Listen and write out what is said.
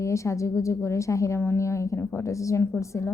সাজুগুজু করে শাহিরা মনিও এখানে ফটো সেশন করছিল।